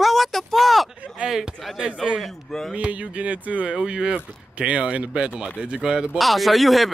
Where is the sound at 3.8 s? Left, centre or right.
Centre.